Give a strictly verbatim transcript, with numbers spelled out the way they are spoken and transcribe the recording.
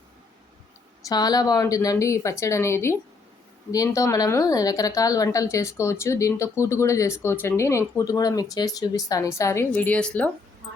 చాలా బాగుంటుందండి ఈ పచ్చడి అనేది. దీంతో మనము రకరకాల వంటలు చేసుకోవచ్చు. దీంతో కూటు కూడా చేసుకోవచ్చు అండి. నేను కూటు కూడా మీకు చేసి చూపిస్తాను ఈసారి వీడియోస్లో.